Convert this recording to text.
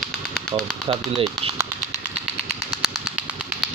of cartilage.